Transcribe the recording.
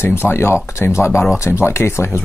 Teams like York, teams like Barrow, teams like Keighley, as